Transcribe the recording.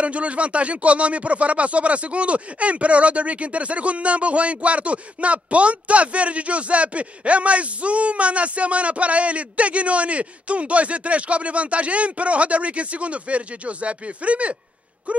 De luz vantagem, Konami por fora, passou para segundo, Emperor Roderick em terceiro, com Number One em quarto, na ponta verde Giuseppe, é mais uma na semana para ele, Degnoni, 1, 2 e 3, cobre vantagem, Emperor Roderick em segundo, verde Giuseppe, firme.